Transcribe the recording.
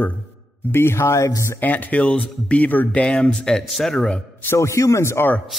Beehives, anthills, beaver dams, etc. So humans are